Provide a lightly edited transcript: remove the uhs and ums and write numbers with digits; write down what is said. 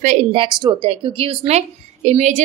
पे इंडेक्स्ड होते हैं, क्योंकि उसमें इमेजेस।